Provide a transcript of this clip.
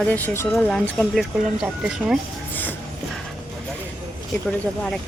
আমাদের শেষ হলো, লাঞ্চ কমপ্লিট করলাম 4টের সময়। এরপরে যাবো আর।